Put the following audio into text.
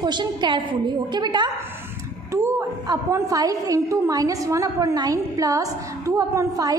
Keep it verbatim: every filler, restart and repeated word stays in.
Question carefully. Okay बेटा, two upon five into minus one upon nine plus two upon five.